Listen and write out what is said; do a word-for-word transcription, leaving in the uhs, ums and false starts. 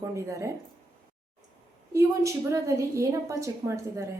ಕೊಂಡಿದ್ದಾರೆ. ಈ ಒಂದು ಶಿಬಿರದಲ್ಲಿ ಏನಪ್ಪ ಚೆಕ್ ಮಾಡ್ತಿದ್ದಾರೆ?